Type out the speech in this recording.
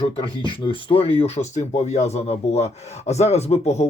Трагічну історію, що з цим пов'язана була. А зараз ми поговоримо.